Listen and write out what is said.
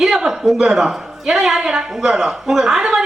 உங்க இடம். இடம் யார் இடம்? உங்க இடம். உங்க அனுமதி.